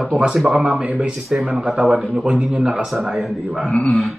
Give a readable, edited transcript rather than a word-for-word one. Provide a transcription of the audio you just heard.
Po kasi baka mamaya iba yung sistema ng katawan ninyo kung hindi nyo nakasanayan, di ba?